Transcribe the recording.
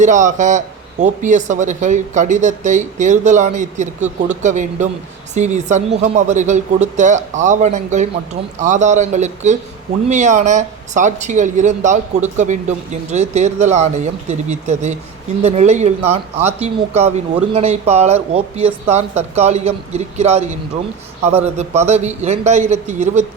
எதிராக ஓபிஎஸ் அவர்கள் கடிதத்தை தேர்தல் ஆணையத்திற்கு கொடுக்க வேண்டும். CV Shanmugam அவர்கள் கொடுத்த ஆவணங்கள் மற்றும் ஆதாரங்களுக்கு உண்மையான சாட்சிகள் இருந்தால் கொடுக்க வேண்டும் என்று தேர்தல் ஆணையம் தெரிவித்தது. இந்த நிலையில்தான் அதிமுகவின் ஒருங்கிணைப்பாளர் ஓபிஎஸ் தான் தற்காலிகம் இருக்கிறார் என்றும் அவரது பதவி 2020.